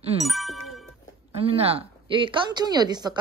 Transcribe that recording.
응. 아민아, 여기 깡총이 어딨어?